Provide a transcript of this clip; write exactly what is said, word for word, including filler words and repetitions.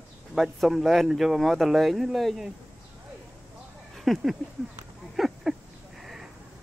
បាច់សុំលែនយកមកតលេងលេងហើយ។